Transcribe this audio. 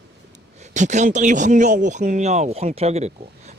북한 땅이 황무하고 황폐하게 됐고.